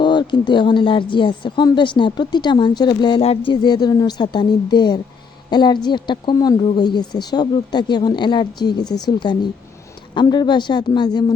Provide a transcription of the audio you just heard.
কিন্তু এখন অ্যালার্জি আছে, কম বেশ না, প্রতিটা মানুষের অ্যালার্জি যে ধরনের ছাতানি দের অ্যালার্জি একটা কমন রোগ হয়ে গেছে। সব রোগ থাকি এখন অ্যালার্জি হয়ে গেছে, চুলকানি। আমরার বাসাত মাঝে।